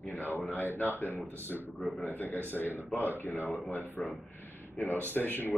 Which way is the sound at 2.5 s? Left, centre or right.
Left.